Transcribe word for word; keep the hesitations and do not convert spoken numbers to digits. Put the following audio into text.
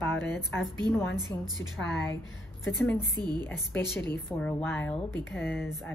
About it. I've been wanting to try vitamin C, especially for a while, because I